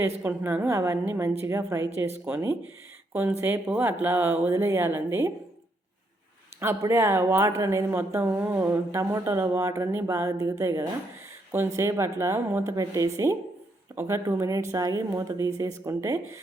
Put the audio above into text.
వేసుకుంటున్నాను. అవన్నీ మంచిగా ఫ్రై చేసుకొని కొంతసేపు అట్లా వదిలేయాలండి. అప్పుడే ఆ వాటర్ అనేది మొత్తం టమోటాలో వాటర్ అన్నీ బాగా దిగుతాయి కదా. కొంతసేపు అట్లా మూత పెట్టేసి ఒక 2 మినిట్స్ ఆగి మూత తీసేసుకుంటే.